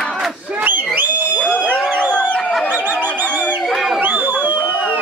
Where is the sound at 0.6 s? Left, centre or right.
Right.